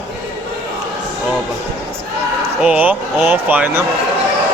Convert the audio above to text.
Опа. О, файно.